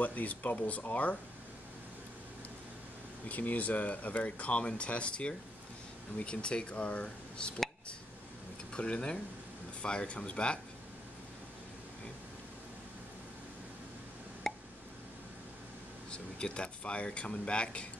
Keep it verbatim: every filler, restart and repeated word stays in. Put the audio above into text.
What these bubbles are. We can use a, a very common test here, and we can take our splint and we can put it in there, and the fire comes back. Okay. So we get that fire coming back.